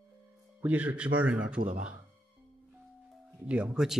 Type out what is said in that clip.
估计是值班人员住的吧。两个。